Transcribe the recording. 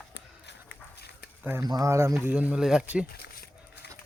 তাই মা আর আমি দুজন মিলে যাচ্ছি।